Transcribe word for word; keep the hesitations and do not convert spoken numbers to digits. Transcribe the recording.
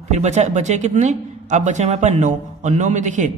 फिर बचा बचे कितने, अब बचे हमारे पास नौ, और नौ में देखिए।